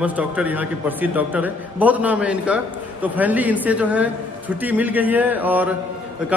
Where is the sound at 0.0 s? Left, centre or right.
Centre.